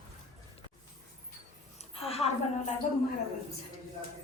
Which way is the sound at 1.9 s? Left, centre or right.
Left.